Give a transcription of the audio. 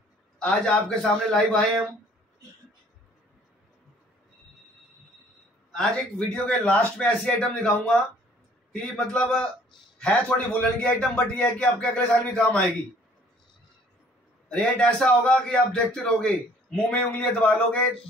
आज आपके सामने लाइव आए हम। आज एक वीडियो के लास्ट में ऐसी आइटम दिखाऊंगा कि मतलब है थोड़ी वुलन की आइटम, बट ये है कि आपके अगले साल भी काम आएगी। रेट ऐसा होगा कि आप देखते रहोगे, मुंह में उंगलियां दबा लोगे।